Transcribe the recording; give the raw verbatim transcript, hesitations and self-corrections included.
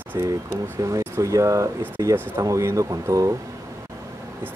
Este, ¿cómo se llama esto? Ya, este ya se está moviendo con todo. Este